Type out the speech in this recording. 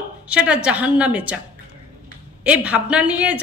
সেটা জাহান্নামে যাক। এই ভাবনা নিয়ে।